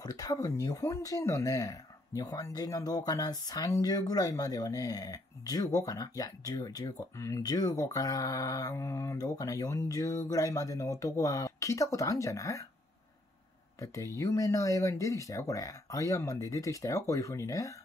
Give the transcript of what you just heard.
これ多分日本人のどうかな、30ぐらいまではね、15かな、いや、10、15、うん、15から、うん、どうかな、40ぐらいまでの男は聞いたことあるんじゃない？だって有名な映画に出てきたよ、これ。アイアンマンで出てきたよ、こういう風にね。